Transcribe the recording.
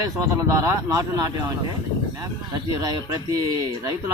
సోదరుల ద్వారా నాటు నాట్యం అంటే ప్రతి రైతుల.